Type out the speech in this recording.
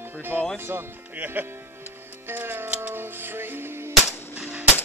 Free falling? Song. Yeah.